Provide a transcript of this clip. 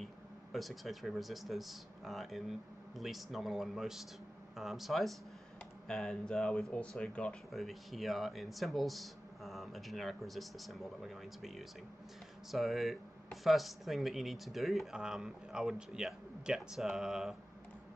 0603 resistors in least nominal and most size. And we've also got over here in symbols a generic resistor symbol that we're going to be using. So first thing that you need to do, I would get